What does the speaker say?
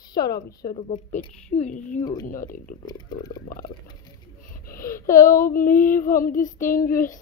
Shut up, you son of a bitch. You're nothing to do about it. Help me from this dangerous.